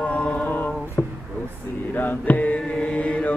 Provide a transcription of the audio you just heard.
O cirandeiro.